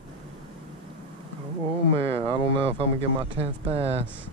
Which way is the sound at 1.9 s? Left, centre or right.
Right.